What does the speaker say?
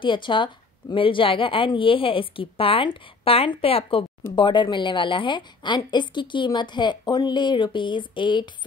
ही अच्छा मिल जाएगा। एंड ये है इसकी पैंट, पैंट पे आपको बॉर्डर मिलने वाला है। एंड इसकी कीमत है ओनली ₹850।